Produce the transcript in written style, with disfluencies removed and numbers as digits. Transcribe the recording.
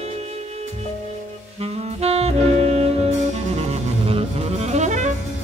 (no speech)